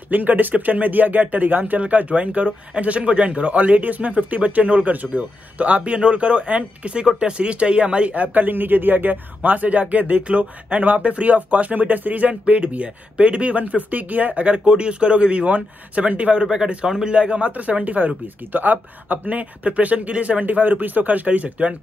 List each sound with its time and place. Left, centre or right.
0.1 s speech: right
16.4 s speech: centre